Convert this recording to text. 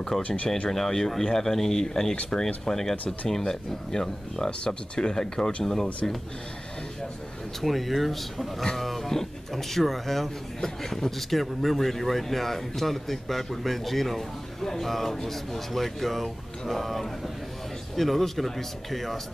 Coaching change right now. You have any experience playing against a team that, you know, substituted head coach in the middle of the season? In 20 years, I'm sure I have. I just can't remember any right now. I'm trying to think back when Mangino was let go. You know, there's going to be some chaos.